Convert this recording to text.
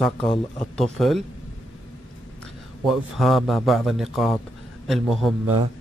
صقل الطفل وإفهامه بعض النقاط المهمة.